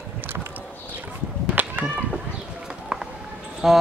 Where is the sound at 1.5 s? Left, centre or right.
Right.